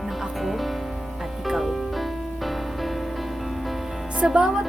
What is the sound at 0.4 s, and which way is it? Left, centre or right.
Music, centre.